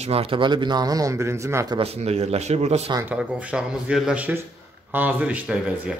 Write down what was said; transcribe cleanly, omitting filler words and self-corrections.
Mərtəbəli binanın 11-ci mərtəbəsində yerləşir. Burada sanitar qovşağımız yerləşir. Hazır işlək vəziyyətdədir.